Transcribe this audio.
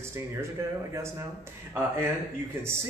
16 years ago, I guess now. And you can see.